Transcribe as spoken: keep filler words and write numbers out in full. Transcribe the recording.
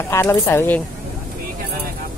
อ่านเราไปใส่เอาเอง